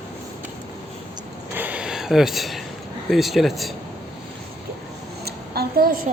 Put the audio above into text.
Evet. Ve iskelet. Arkadaşlar.